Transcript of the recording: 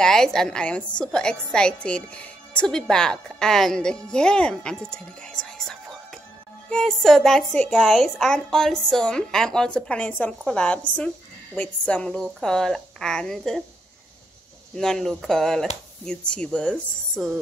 Guys, and I am super excited to be back. And yeah, I'm to tell you guys why I stopped working. Yeah, so that's it, guys. And also, I'm also planning some collabs with some local and non-local YouTubers. So.